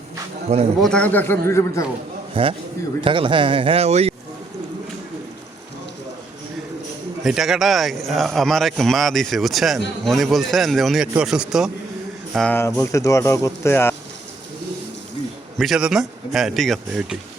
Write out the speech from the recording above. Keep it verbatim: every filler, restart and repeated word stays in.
বলেন। বউ থাকা তো একটা দুইটা মিনিট থাকো। হ্যাঁ, টাকা, হ্যাঁ হ্যাঁ হ্যাঁ ওই এই টাকাটা আ- আমার এক মা দিছে, বুঝছেন? উনি বলছেন যে উনি একটু অসুস্থ, আহ, বলছে দোয়া টোয়া করতে। বিশ হাজার না? হ্যাঁ, ঠিক আছে, ওইটাই।